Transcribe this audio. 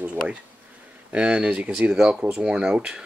Was white. And as you can see, the Velcro's worn out.